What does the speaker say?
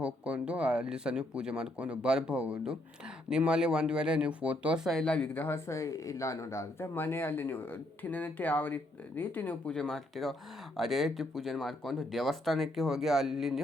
ಹೋಗ್ಕೊಂಡು ಅಲ್ಲಿ ಸಹ ನೀವು ಪೂಜೆ ಮಾಡಿಕೊಂಡು ಬರಬಹುದು. ನಿಮ್ಮಲ್ಲಿ ಒಂದು ವೇಳೆ ನೀವು ಫೋಟೋ ಸಹ ಇಲ್ಲ, ವಿಗ್ರಹ ಸಹ ಇಲ್ಲ ಅನ್ನೋದಾದರೆ, ಮನೆಯಲ್ಲಿ ನೀವು ದಿನನಿತ್ಯ ಯಾವ ರೀತಿ ನೀವು ಪೂಜೆ ಮಾಡ್ತೀರೋ ಅದೇ ರೀತಿ ಪೂಜೆ ಮಾಡಿಕೊಂಡು ದೇವಸ್ಥಾನಕ್ಕೆ ಹೋಗಿ ಅಲ್ಲಿ ನೀವು.